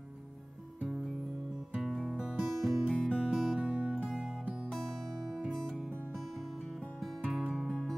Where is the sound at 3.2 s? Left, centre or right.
Centre.